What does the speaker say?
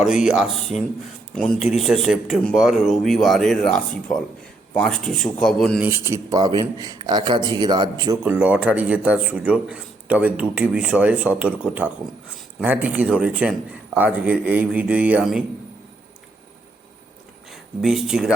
12ই আশ্বিন 29শে September রবিবারের রাশিফল। পাঁচটি সুখবর নিশ্চিত পাবেন, একাধিক রাজ্য লটারি জেতার সুযোগ, তবে দুটি বিষয়ে সতর্ক থাকুন। হ্যাঁ, ঠিকই ধরেছেন। আজকের এই ভিডিওই আমি বৃশ্চিক।